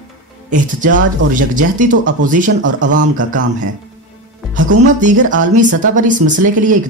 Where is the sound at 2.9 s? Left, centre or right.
Right.